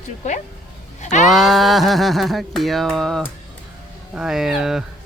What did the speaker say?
줄 거야? 와, 귀여워. 아유.